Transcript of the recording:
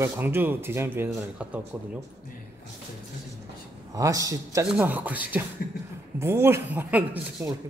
광주 디자인 비엔날레 갔다 왔거든요. 네, 봤어요. 사진 보시고. 아씨, 짜증나갖고 진짜 뭘 말하는지 모르겠어.